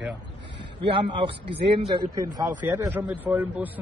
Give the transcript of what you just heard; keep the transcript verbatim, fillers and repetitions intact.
Ja. Wir haben auch gesehen, der Ö P N V fährt ja schon mit vollen Bussen.